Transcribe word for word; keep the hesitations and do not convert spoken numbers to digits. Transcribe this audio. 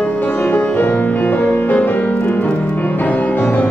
(no speech)